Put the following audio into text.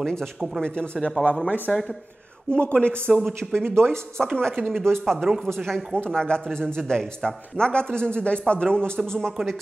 Acho que comprometendo seria a palavra mais certa. Uma conexão do tipo M2, só que não é aquele M2 padrão que você já encontra na H310, tá? Na H310 padrão nós temos uma conexão